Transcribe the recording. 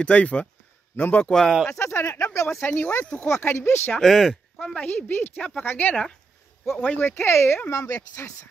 Taifa. Naomba kwa Sasa labda wasanii wetu kuwakaribisha kwamba hii beat hapa Kagera waiwekee mambo ya kisasa.